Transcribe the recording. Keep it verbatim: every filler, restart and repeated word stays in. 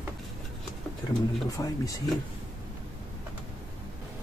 Terminal number five is here.